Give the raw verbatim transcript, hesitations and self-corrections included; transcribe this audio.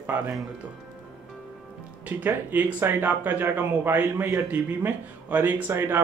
पा रहे होंगे तो ठीक है। एक साइड आपका जाएगा मोबाइल में या टीवी में और एक साइड आप।